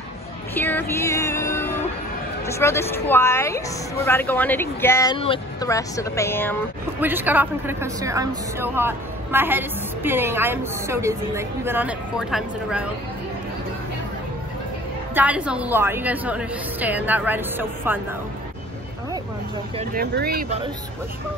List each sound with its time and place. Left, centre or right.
0.6 s music: centre
2.4 s a woman's voice: centre
7.0 s a woman's voice: centre
15.1 s a woman's voice: centre
19.8 s speech: right